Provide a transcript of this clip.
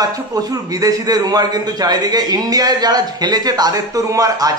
পাচ্ছ প্রচুর বিদেশিদের রুমার কিন্তু চারিদিকে। ইন্ডিয়ায় যারা খেলেছে তাদের তো রুমার আছে।